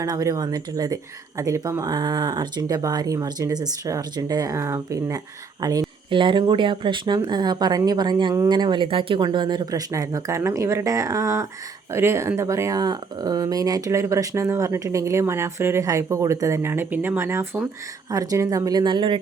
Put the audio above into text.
അവർ വന്നിട്ടുള്ളത്. അതിലിപ്പം അർജുന്റെ ഭാര്യയും അർജുന്റെ സിസ്റ്റർ, അർജുന്റെ പിന്നെ അളിയൻ എല്ലാവരും കൂടി ആ പ്രശ്നം പറഞ്ഞ് പറഞ്ഞ് അങ്ങനെ വലുതാക്കി കൊണ്ടുവന്നൊരു പ്രശ്നമായിരുന്നു. കാരണം ഇവരുടെ ഒരു എന്താ പറയുക, മെയിനായിട്ടുള്ളൊരു പ്രശ്നം എന്ന് പറഞ്ഞിട്ടുണ്ടെങ്കിൽ മനാഫിനൊരു ഹൈപ്പ് കൊടുത്തത് തന്നെയാണ്. പിന്നെ മനാഫും അർജുനും തമ്മിൽ നല്ലൊരു